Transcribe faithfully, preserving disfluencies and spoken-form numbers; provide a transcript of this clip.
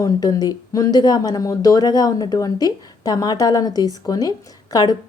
ఉంటుంది. ముందుగా మనము దోరగా ఉన్నటువంటి టమాటాలను తీసుకొని కడు.